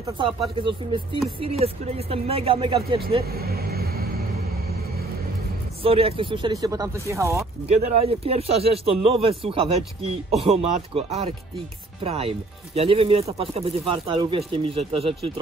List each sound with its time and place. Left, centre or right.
0.6 s speech: right
3.3 s vehicle: right
5.8 s speech: right
7.6 s speech: right